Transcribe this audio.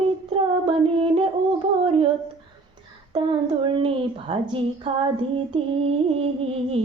મિત્ર બનીને ઊભો રહ્યો, તાંદુળની ભાજી ખાધી તી.